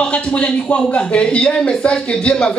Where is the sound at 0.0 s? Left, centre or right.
Left.